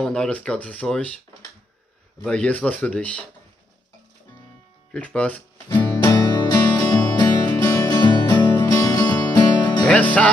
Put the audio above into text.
Und alles ganze Zeug. Aber hier ist was für dich. Viel Spaß. Es